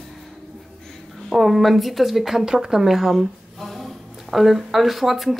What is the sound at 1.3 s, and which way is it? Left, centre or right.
Speech, centre.